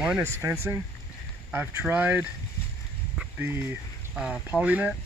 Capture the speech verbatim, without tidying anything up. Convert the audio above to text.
One is fencing. I've tried the uh, polynet.